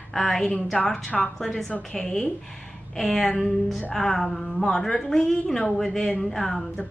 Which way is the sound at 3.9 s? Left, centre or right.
Centre.